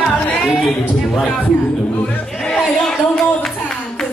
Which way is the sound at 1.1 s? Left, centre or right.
Centre.